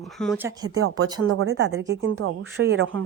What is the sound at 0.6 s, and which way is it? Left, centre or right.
Speech, right.